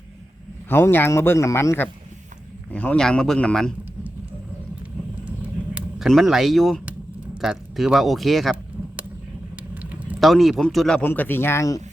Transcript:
เฮายางมาเบิ่งน้ำมันครับ ให้เฮายางมาเบิ่งน้ำมัน คันมันไหลอยู่ ก็ถือว่าโอเคครับ เตานี้ผมจุดแล้วผมก็สิย่าง